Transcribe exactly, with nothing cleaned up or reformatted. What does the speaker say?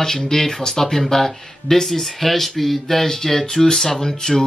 Much indeed for stopping by. This is H P DeskJet two seven two.